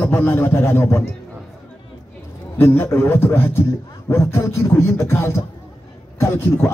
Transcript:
Bonnani ma tagani mo bonde. Ɗen neɗɗo yo wattu ɗo hakkille, woto calcule ko yimɓe kalta, calcule ko.